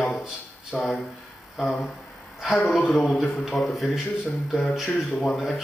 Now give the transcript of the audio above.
Others. So have a look at all the different type of finishes and choose the one that